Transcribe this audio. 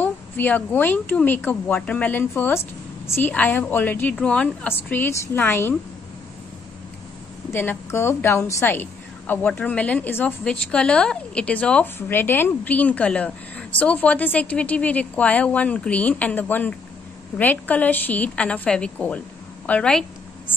We are going to make a watermelon first. See, I have already drawn a straight line, then a curve downside. A watermelon is of which color? It is of red and green color. So for this activity we require one green and the one red color sheet and a Fevicol. Alright.